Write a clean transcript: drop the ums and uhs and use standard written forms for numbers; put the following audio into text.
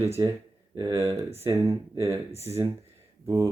Böylece sizin bu.